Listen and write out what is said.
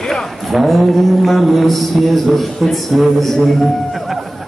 Weil die Mamis hier so speziell sind.